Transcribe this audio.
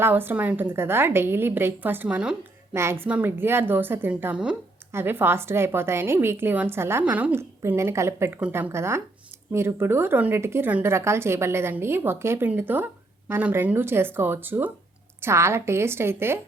అవసరమై ఉంటుంది కదా. డైలీ బ్రేక్ఫాస్ట్ మనం మ్యాక్సిమం ఇడ్లీ are dosa తింటాము. అవే ఫాస్ట్గా అయిపోతాయని వీక్లీ వన్స్ అలా మనం పిండిని కలిపి పెట్టుకుంటాం కదా. మీరు ఇప్పుడు రెండింటికి రెండు రకాలు చేయబడలేదండి, ఒకే పిండితో మనం రెండు చేసుకోవచ్చు. చాలా టేస్ట్ అయితే.